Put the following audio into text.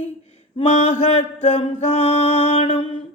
മഹത്വം കാണും.